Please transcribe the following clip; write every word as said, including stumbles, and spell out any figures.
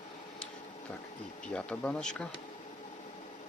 Так, і п'ята баночка.